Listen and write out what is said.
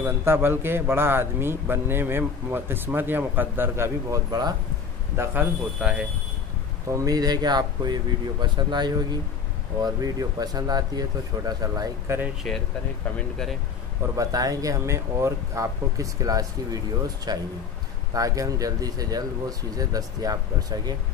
बनता, बल्कि बड़ा आदमी बनने में किस्मत या मुक़द्दर का भी बहुत बड़ा दखल होता है। तो उम्मीद है कि आपको ये वीडियो पसंद आई होगी, और वीडियो पसंद आती है तो छोटा सा लाइक करें, शेयर करें, कमेंट करें और बताएं कि हमें और आपको किस क्लास की वीडियोस चाहिए, ताकि हम जल्दी से जल्द वो चीज़ें दस्तयाब कर सकें।